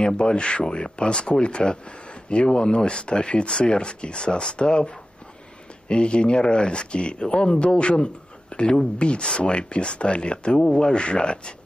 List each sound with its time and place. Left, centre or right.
0.0 s speech: left